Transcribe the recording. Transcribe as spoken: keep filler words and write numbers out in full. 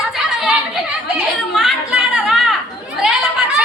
మీరు మాట్లాడరా? స్త్రీల పక్ష.